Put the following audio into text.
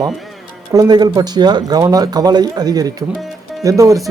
குழந்தைகள் பற்றிய கவலை அதிகரிக்கும். எந்த ஒரு